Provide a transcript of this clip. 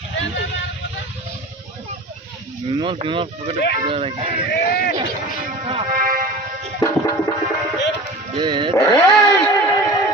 বিমল ফিমল পকেটে পুরে রাখি। এই!